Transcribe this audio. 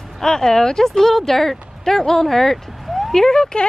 Uh-oh, just a little dirt. Dirt won't hurt. You're okay.